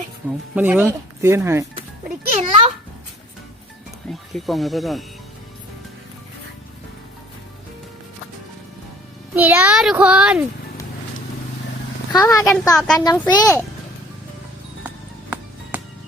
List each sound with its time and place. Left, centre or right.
0.5 s speech: centre
2.4 s music: centre
4.1 s a child's voice: centre
9.3 s a child's voice: centre
12.1 s a woman's voice: centre
13.1 s a woman's voice: centre
14.8 s music: centre